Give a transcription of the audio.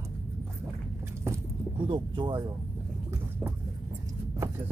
구독, 좋아요.